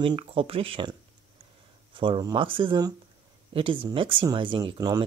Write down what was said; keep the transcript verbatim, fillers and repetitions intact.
Cooperation. For Marxism, it is maximizing economic.